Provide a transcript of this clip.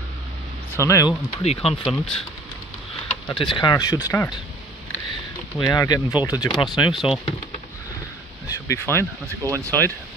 So now I'm pretty confident that this car should start. We are getting voltage across now, so it should be fine. Let's go inside.